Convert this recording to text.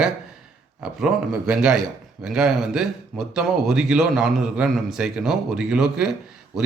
அப்புறம் நம்ம வெங்காயம் வந்து மொத்தமாக 1 கிலோ 400 கிராம் நம்ம சேர்க்கணும். 1 கிலோக்கு 1.